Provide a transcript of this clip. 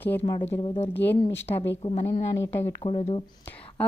Care ಮಾಡೋದಿರ್ಬೋದು, ಅವ್ರಿಗೆ ಏನು ಇಷ್ಟ ಬೇಕು, ಮನೇನ ನೀಟಾಗಿ ಇಟ್ಕೊಳ್ಳೋದು.